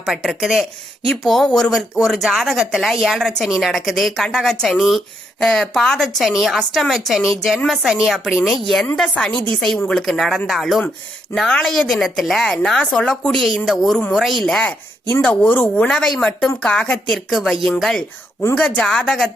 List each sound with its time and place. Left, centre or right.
0.0 s speech: centre
1.5 s a woman's voice: centre
13.3 s a woman's voice: centre
15.2 s a woman's voice: centre
18.5 s a woman's voice: centre